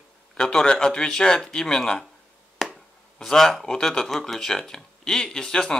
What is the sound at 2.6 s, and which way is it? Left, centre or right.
Finger snapping, centre.